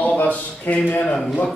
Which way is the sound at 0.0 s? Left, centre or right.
Left.